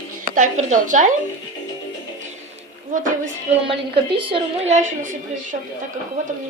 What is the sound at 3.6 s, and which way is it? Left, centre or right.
A woman's voice, right.